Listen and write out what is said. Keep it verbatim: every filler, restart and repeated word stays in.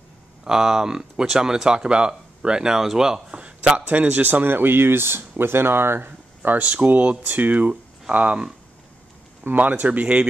um, which I'm gonna talk about right now as well. Top ten is just something that we use within our, our school to um, monitor behavior.